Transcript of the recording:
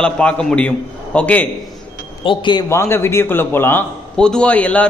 பார்க்க முடியும். ஓகே, வாங்க வீடியோக்குள்ளே போகலாம். பொதுவாக எல்லாரும்